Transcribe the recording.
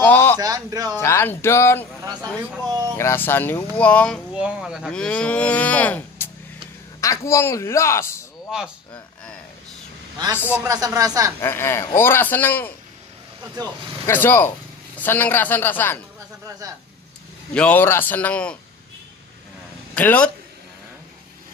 Jandon. Jandon. Ngrasani wong. Ngrasani wong. Wong alas. Aku wong los. Los. Aku wong rasan-rasan. Heeh. Ora seneng kerja. Kerja. Seneng rasan-rasan. Rasan-rasan. Ya ora seneng gelut.